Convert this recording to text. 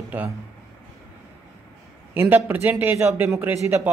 होता। In the present age of democracy, the